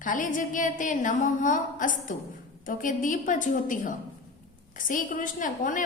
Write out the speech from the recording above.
ખાલી જગ્યા તે નમઃ અસ્તુ, તો કે દીપ જ્યોતિઃ. શ્રી કૃષ્ણ કોને?